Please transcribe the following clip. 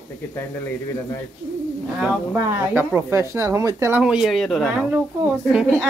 Take your time, the lady with a knife. Like a professional. How much? Tell her how much year you do that now. Man, look, oh, see me.